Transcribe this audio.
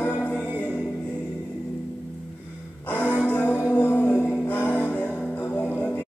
I don't wanna be either. I wanna be.